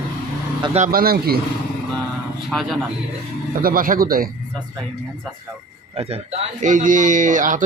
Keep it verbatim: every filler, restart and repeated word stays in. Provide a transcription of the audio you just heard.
আপনার আব্বার নাম কি? শাহজাহান আলী। আপনার বাসা কোথায়? চাঁচড়া ইউনিয়ন, চাঁচড়া। আচ্ছা, এই যে আহত।